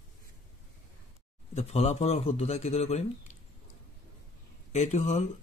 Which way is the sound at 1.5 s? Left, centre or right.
Left.